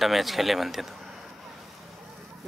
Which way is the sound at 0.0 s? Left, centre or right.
Centre.